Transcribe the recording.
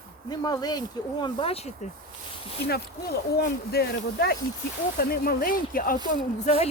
Не маленькі, он, бачите? І навколо он дерево, да? І ці ока не маленькі, а то взагалі.